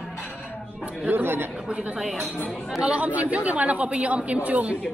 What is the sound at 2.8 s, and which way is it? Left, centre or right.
A woman's voice, right.